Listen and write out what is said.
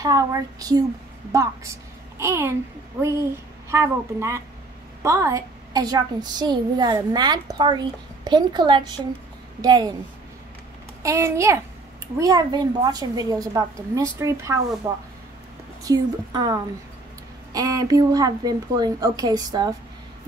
Power Cube box, and we have opened that, but as y'all can see, we got a Mad Party pin collection Deadend. And yeah, we have been watching videos about the mystery power box cube, and people have been pulling okay stuff.